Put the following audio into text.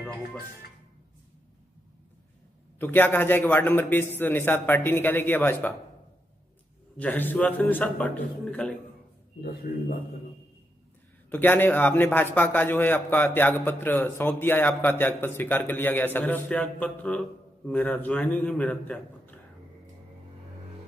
लगा हूँ बस। तो क्या कहा जाए कि ward number 20 Nishad party निकालेगी या भाजपा? जाहिर सी बात है निषाद पार्टी निकालेगी। 10 मिनट बात करना। तो क्या नहीं आपने भाजपा का जो है आपका त्याग पत्र सौंप दिया है, आपका त्याग पत्र स्वीकार कर लिया गया? ऐसा मेरा त्याग पत्र, मेरा ज्वाइनिंग है, मेरा त्याग पत्र है।